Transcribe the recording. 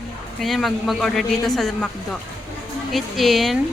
Ganyan mag-order dito sa McDo. Eat in.